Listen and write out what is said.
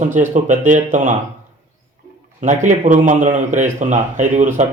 చేస్తూ పెద్ద ఎత్తున నకిలీ పురుగు మందులను విక్రయిస్తున్న ఐదుగురు.